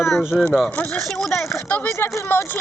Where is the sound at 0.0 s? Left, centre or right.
Centre.